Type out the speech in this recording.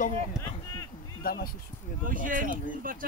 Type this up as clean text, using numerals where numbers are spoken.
Dana się szykuje do pracy, a my